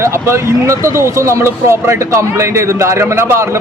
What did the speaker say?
അപ്പൊ ഇന്നത്തെ ദിവസം നമ്മൾ പ്രോപ്പറായിട്ട് കംപ്ലൈന്റ് ചെയ്തിട്ടുണ്ട്. അരമന ബാറിൽ.